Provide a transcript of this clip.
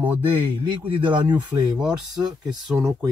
Dei liquidi della New Flavors, che sono